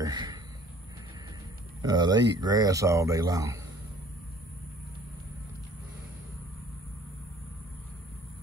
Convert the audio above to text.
They eat grass all day long.